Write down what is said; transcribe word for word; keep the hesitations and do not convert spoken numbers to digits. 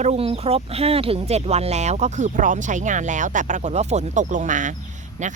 ปรุงครบ ห้าถึงเจ็ด วันแล้วก็คือพร้อมใช้งานแล้ว แต่ปรากฏว่าฝนตกลงมานะคะ